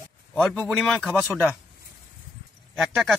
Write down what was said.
অল্প পরিমাণ খাবার সোডা, একটা।